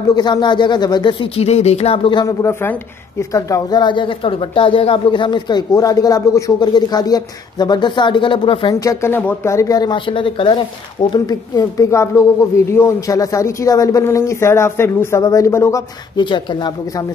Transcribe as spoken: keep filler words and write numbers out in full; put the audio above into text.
लोग के सामने आ जाएगा। ज़बरदस्त सी चीज़ें ये देख लें आप लोग के सामने। पूरा फ्रंट, इसका ट्राउज़र आ जाएगा, इसका दुपट्टा आ जाएगा आप लोग के सामने। इसका एक और आर्टिकल आप लोग को शो करके दिखा दिया, ज़बरदस्त आर्टिकल है। पूरा फ्रंट चेक करना है, बहुत प्यारे प्यारे माशाल्लाह से कलर है। Open pick pick आप लोगों को वीडियो इंशाल्लाह सारी चीज़ अवेलेबल मिलेंगी। Set half set loose सब अवेलेबल होगा। ये चेक करना आप लोग के सामने।